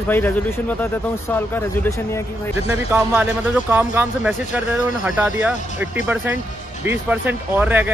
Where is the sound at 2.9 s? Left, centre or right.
Centre.